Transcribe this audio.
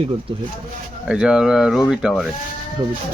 করতো সেটা? এটা রবি টাওয়ারে। রবি।